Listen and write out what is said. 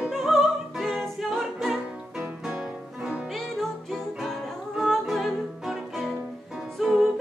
Aunque se ahorque, pero llegará buen porqué. Su